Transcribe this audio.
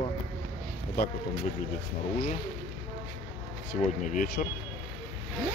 Вот так вот он выглядит снаружи. Сегодня вечер.